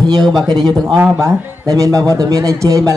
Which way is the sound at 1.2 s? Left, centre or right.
Right.